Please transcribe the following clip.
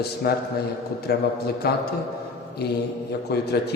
Безсмертна, яку треба плекати і якою треба.